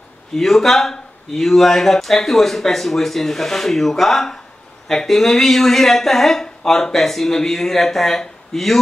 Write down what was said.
You का you आएगा। Active voice से passive voice change करता हूं तो यू का एक्टिव में भी यू ही रहता है और पैसिव में भी यू ही रहता है। यू।